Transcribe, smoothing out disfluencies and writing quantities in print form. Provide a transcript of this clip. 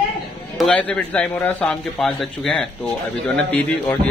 तो गाइस अभी टाइम हो रहा है शाम के 5 बज चुके हैं। तो अभी जो है ना दीदी और।